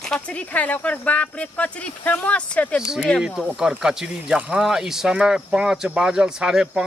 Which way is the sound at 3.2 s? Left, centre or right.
Centre.